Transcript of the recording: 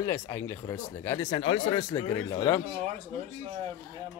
Alles eigentlich Rössle, gell? Das sind alles Rössle-Griller, oder? Alles Rössle, wir haben.